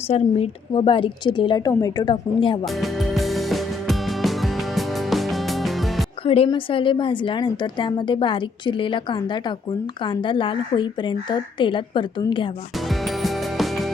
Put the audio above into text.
मीठ व बारीक चिरलेला टोमॅटो टाकून घ्यावा. खडे मसाले भाजल्यानंतर त्यामध्ये बारीक चिरलेला कांदा टाकून कांदा लाल होईपर्यंत तेलात परतून घ्यावा.